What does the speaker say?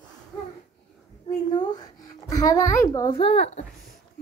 We know. Haven't I bother?